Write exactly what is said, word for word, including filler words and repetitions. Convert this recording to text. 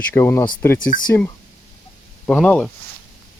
У нас тридцять сім. Погнали?